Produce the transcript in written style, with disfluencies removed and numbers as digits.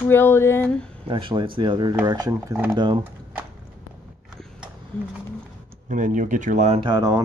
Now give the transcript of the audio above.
Reel it in. Actually, it's the other direction because I'm dumb. And then you'll get your line tied on.